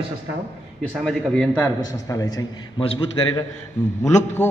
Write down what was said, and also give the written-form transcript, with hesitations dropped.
संस्था हो। यो सामाजिक अभियन्ताहरूको संस्थालाई चाहिँ मजबुत गरेर मुलुकको।